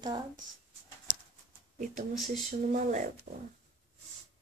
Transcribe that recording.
E estamos assistindo Malévola.